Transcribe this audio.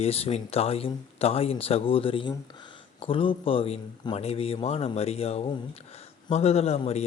இயேசுவின் தாயும் தாயின் சகோதரியும் குலோப்பாவின் மனைவியுமான மரியாவும் மகதலா.